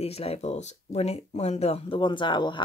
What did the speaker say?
These labels, when the ones I will have.